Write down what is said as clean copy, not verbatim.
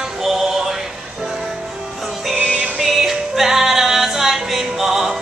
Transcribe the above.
Boy. Believe me, bad as I've been, Ma.